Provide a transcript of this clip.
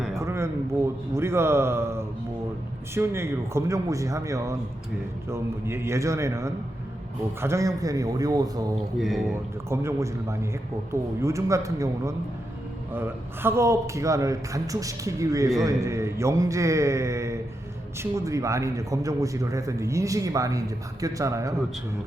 그러면 뭐 우리가 뭐 쉬운 얘기로 검정고시 하면 좀 예전에는 뭐 가정 형편이 어려워서 뭐 이제 검정고시를 많이 했고 또 요즘 같은 경우는 학업 기간을 단축시키기 위해서 이제 영재 친구들이 많이 이제 검정고시를 해서 이제 인식이 많이 이제 바뀌었잖아요. 그렇죠.